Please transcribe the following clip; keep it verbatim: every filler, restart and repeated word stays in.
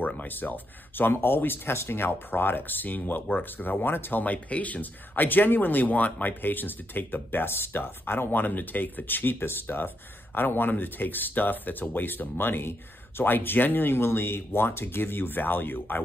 It myself. So I'm always testing out products, seeing what works, because I want to tell my patients, I genuinely want my patients to take the best stuff. I don't want them to take the cheapest stuff. I don't want them to take stuff that's a waste of money. So I genuinely want to give you value. I